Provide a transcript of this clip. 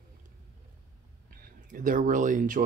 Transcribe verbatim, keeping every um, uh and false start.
They're really enjoying.